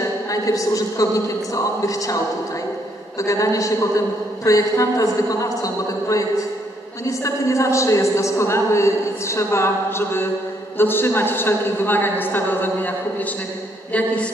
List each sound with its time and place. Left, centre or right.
0.3 s a man's voice: left; by 14.3 s centre